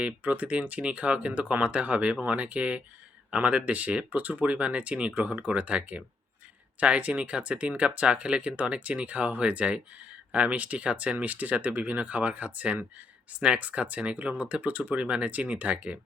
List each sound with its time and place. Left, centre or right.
0.0 s speech: right